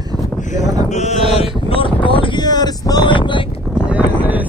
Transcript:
North Pole here, snowing like. Yes.